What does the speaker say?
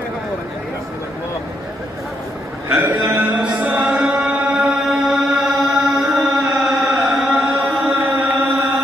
حي على الصلاة.